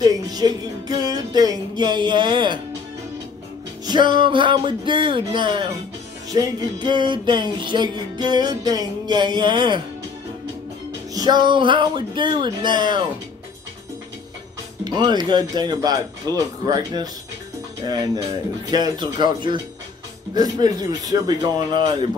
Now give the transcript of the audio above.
Thing, shake a good thing, yeah, yeah. Show 'em how we do it now. Shake a good thing, shake a good thing, yeah, yeah. Show 'em how we do it now. One good thing about political correctness and cancel culture, this music will still be going on if